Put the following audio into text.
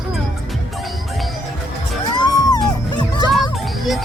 Çok.